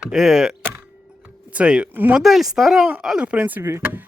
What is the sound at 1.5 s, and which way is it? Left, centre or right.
Speech, centre.